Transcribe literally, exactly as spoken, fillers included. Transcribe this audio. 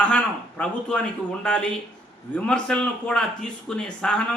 సహనం ప్రభుత్వానికి ఉండాలి. విమర్శలను కూడా తీసుకునే సహనం.